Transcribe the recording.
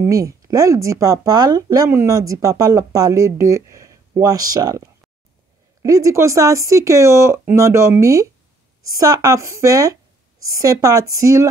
Lè l di papa l, lè moun nan di papa l, l ap pale de Wa Chal. Li di konsa, si ke yo nan dòmi, sa ap fè senpati l.